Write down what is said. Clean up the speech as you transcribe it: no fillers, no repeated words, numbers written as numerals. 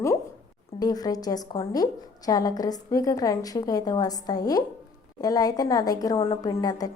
Deep fry చేసుకోండి. చాలా క్రిస్పీగా క్రంచీగా అయితే వస్తాయి. ఎలా అయితే నా దగ్గర ఉన్న పిండి అంతటిని.